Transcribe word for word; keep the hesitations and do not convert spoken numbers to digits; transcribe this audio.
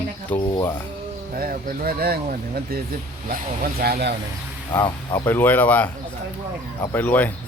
ตัว ไปเอาไปรวยได้งวดนี้วันที่สิบละออกพรรษาแล้วเนี่ย เอาเอาไปรวยแล้ววะเอาไปรวย